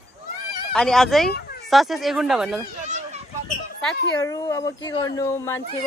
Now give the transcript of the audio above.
अनि अझै ससेस एगुन्डा भन्नु। साथीहरू, अब के गर्नु, मान्छे।